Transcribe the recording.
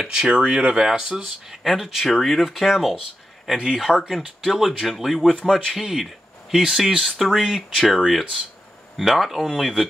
A chariot of asses and a chariot of camels, and he hearkened diligently with much heed. He sees three chariots, not only the